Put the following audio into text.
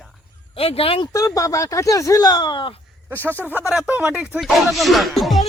এই গাং তোর বাবা কাটেছিল। তো শ্বশুর ফাদার এত মাটি থই কেন? তোর।